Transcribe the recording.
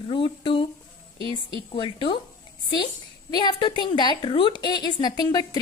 Root 2 is equal to C. We have to think that root A is nothing but 3.